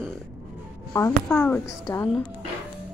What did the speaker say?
Are the fireworks done?